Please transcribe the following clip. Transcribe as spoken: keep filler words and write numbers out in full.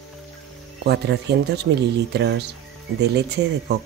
cuatrocientos mililitros de leche de coco.